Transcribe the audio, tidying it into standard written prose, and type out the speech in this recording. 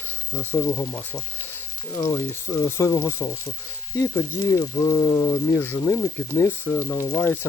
соєвого масла, ой, соєвого соусу. І тоді між ними під низ наливається.